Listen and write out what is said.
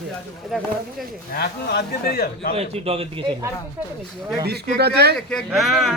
এখন আজকে বেরিয়ে যাবে। তুই ডগের দিকে চলে। বিস্কুট আছে। হ্যাঁ।